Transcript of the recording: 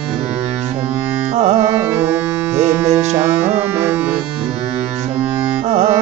कृष्ण आओ, हे मेरे श्यामल कृष्ण।